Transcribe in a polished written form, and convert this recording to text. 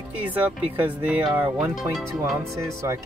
Pick these up because they are 1.2 ounces, so I can